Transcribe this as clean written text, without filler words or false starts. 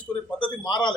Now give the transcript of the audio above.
పద్ధతి మారాలి.